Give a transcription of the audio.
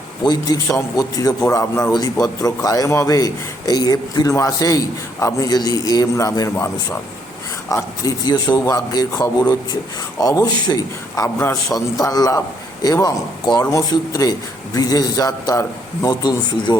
পৈতৃক সম্পত্তির ওপর আপনার অধিপত্র কায়েম হবে এই এপ্রিল মাসেই, আপনি যদি এম নামের মানুষ হন। আর তৃতীয় সৌভাগ্যের খবর হচ্ছে অবশ্যই আপনার সন্তান লাভ এবং কর্মসূত্রে বিদেশ যাত্রার নতুন সুযোগ।